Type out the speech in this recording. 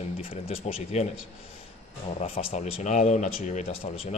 En diferentes posiciones. Rafa ha estado lesionado, Nacho Llobet ha estado lesionado.